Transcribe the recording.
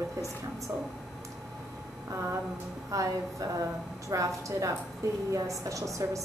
With his counsel. I've drafted up the special service.